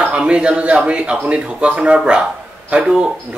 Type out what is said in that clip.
আমি জানো যে আপুনি ঢকুৱাখনাৰ পৰা হয়তো।